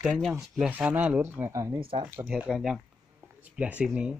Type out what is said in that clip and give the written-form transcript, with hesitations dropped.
Dan yang sebelah sana lur, nah ini saya perlihatkan yang sebelah sini.